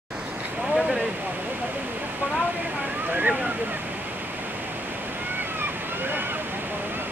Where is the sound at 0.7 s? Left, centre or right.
Centre.